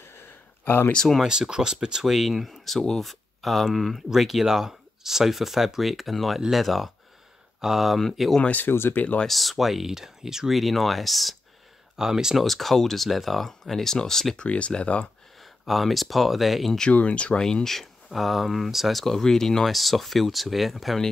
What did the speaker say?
It's almost a cross between sort of regular sofa fabric and like leather. It almost feels a bit like suede. It's really nice. It's not as cold as leather and it's not as slippery as leather. It's part of their endurance range. So it's got a really nice soft feel to it. Apparently